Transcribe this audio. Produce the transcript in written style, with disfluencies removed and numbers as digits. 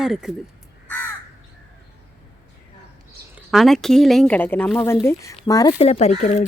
இருக்குது. ஆனால் கீழேயும் கிடக்கு. நம்ம வந்து மரத்தில் பறிக்கிறத.